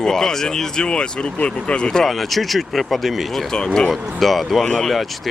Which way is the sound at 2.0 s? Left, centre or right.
Centre.